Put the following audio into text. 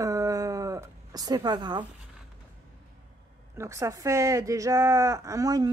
C'est pas grave. Donc ça fait déjà un mois et demi.